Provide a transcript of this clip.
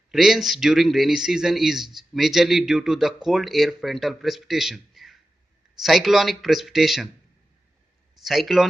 Rains during rainy season is majorly due to the cold air frontal precipitation. Cyclonic precipitation.